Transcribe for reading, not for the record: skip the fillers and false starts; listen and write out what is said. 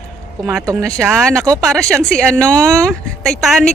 Pumatong na siya. Nako, para siyang si ano, Titanic.